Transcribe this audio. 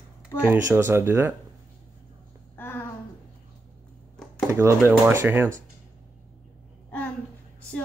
Can you show us how to do that? Take a little bit and wash your hands. So.